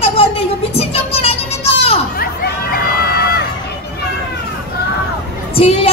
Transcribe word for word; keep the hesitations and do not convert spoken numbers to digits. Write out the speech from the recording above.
하는데 이거 미친 정권 아닙니까? 제일.